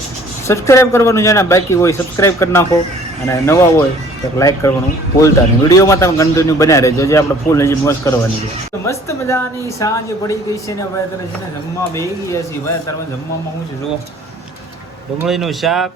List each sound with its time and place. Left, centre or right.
0.4 s a man's voice: centre
11.9 s a man's voice: centre
15.2 s speech: centre